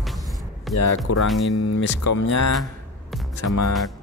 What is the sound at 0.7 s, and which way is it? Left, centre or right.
Speech, centre.